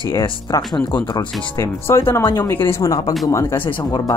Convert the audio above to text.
TCS, Traction Control System. So ito naman yung mekanismo na kapag dumaan ka sa isang kurba.